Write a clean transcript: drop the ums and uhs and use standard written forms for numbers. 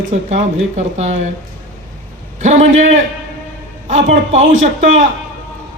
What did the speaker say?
काम हे करताय. खरं म्हणजे आपण पाहू शकता.